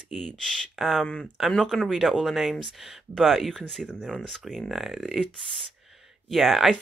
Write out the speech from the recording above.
each. I'm not going to read out all the names, but you can see them there on the screen. It's, yeah, I